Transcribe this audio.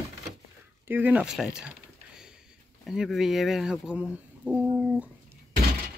Die we kunnen afsluiten. En nu hebben we hier weer een hoop rommel. Oeh.